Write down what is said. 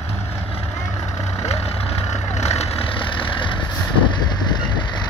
(no speech)